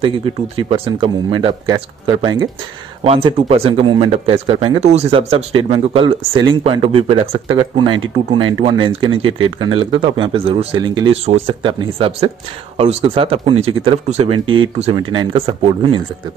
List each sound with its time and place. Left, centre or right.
0.0 s speech: right
14.4 s speech: right
14.8 s speech: right